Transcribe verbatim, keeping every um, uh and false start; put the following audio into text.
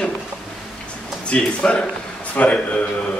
Цієї сфери, сфери е,